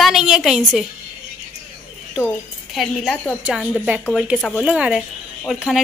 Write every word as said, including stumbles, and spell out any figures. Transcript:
नहीं है कहीं से, तो खैर मिला। तो अब चांद बैक कवर के साथ वो लगा रहा है और खाना।